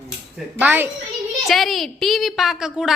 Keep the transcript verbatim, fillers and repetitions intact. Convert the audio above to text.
பாய். சரி, டிவி பார்க்க கூடாது.